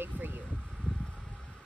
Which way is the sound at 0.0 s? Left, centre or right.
Right.